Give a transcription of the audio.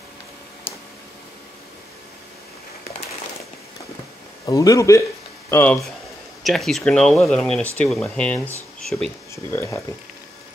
A little bit of Jackie's granola that I'm going to steal with my hands. She'll be very happy.